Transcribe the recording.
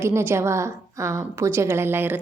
ಬೆಳಗಿನ ಜಾವ ಪೂಜೆಗಳೆಲ್ಲ ಇರುತ್ತೆ.